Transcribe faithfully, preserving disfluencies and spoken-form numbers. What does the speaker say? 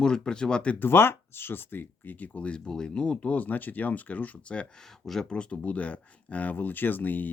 Можуть працювати два з шести, які колись були, ну то значить, я вам скажу, що це вже просто буде е, величезний.